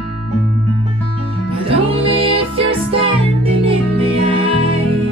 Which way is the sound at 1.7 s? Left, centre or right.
Centre.